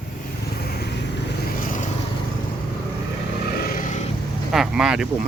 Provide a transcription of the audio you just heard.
อ่ะมาเดี๋ยวผม